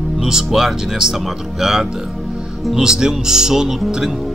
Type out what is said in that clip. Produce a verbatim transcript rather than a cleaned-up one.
Nos guarde nesta madrugada, nos dê um sono tranquilo.